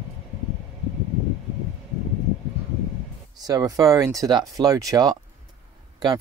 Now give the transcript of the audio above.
So referring to that flow chart, going